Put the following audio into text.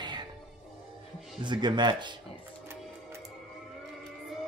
This is a good match. Yes.